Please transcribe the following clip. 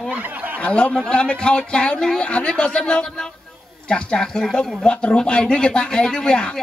ឥឡូវមិនតាមមិនខោចៅនេះអានេះបើសិនទៅចាស់ចាស់ឃើញទៅវត្តរូបឯងនេះគេថាឯងនេះវា។